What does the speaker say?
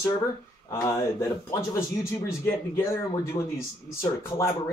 Server that a bunch of us YouTubers are getting together and we're doing these sort of collaborations.